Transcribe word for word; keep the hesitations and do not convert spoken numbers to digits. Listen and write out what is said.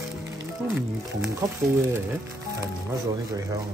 都唔同級數嘅。係唔同級數呢個香。